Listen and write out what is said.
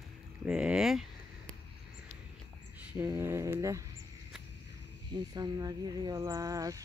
Ve şöyle insanlar yürüyorlar.